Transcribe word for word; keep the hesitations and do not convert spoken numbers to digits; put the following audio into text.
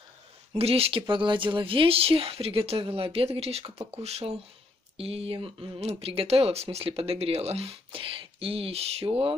Гришке погладила вещи, приготовила обед, Гришка покушал. И, ну, приготовила, в смысле, подогрела. И еще